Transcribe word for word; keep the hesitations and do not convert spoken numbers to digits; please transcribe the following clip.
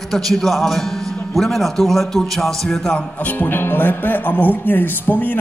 Čidla, ale budeme na tuhletu část světa aspoň lépe a mohutněji vzpomínat.